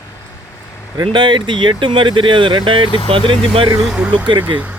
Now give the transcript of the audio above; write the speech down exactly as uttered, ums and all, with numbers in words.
ரெண்டாயிரத்தி எட்டு மாதிரி தெரியாது, ரெண்டாயிரத்தி பதினஞ்சு மாதிரி லுக் இருக்குது.